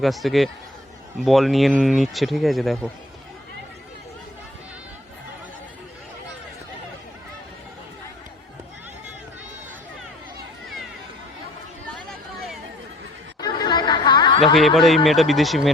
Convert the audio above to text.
কাছ থেকে বল নিয়ে নিচ্ছে, ঠিক আছে। দেখো দেখো এবারে এই মেয়েটা বিদেশি মেয়ে।